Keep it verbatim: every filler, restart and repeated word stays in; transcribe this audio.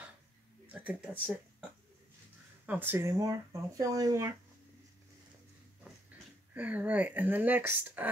I think that's it. I don't see any more. I don't feel any more. All right, and the next